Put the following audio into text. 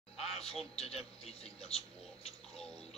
I've hunted everything that's walked, crawled,